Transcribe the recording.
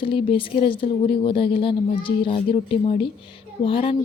ಬೇಸಿಗೆ ರಜದಲ್ಲಿ ಊರಿಗೆ ಹೋದಾಗೆಲ್ಲ ನಮ್ಮ ಅಜ್ಜಿ ರಾಗಿ ರೊಟ್ಟಿ ಮಾಡಿ ವಾರಾನ್ಗಟ್ಟಲೆ.